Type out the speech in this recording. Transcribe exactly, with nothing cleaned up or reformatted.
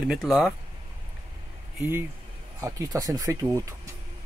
Lá e aqui está sendo feito outro.